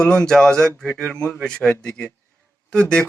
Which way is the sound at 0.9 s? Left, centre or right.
Left.